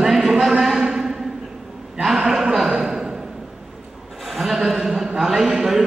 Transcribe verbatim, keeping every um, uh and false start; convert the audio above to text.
உட்காருங்க, யாரும் படக்கூடாது. நல்லா தெரிஞ்சுக்கணும். தலை.